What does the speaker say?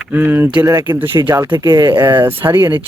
জেলেরা কিন্তু সেই জাল থেকে ছাড়িয়ে নিচ্ছে।